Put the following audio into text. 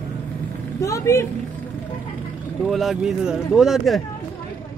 2,20,000। 2 दांत का है।